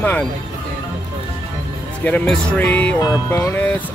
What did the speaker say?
Come on. Let's get a mystery or a bonus.